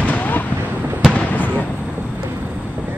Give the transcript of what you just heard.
You see it?